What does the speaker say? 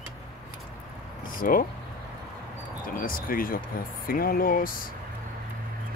So. Den Rest kriege ich auch per Finger los.